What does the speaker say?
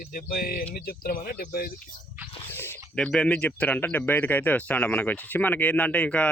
78 చెప్తున్నామన్నా, 75. 78 చెప్తారంట, 75కి అయితే వస్తాడు మనకు వచ్చేసి. మనకి ఏంటంటే ఇంకా.